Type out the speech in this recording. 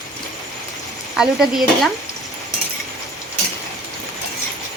আলুটা দিয়ে দিলাম।